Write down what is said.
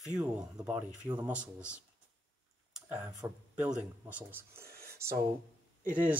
Fuel the body, fuel the muscles for building muscles. So it is.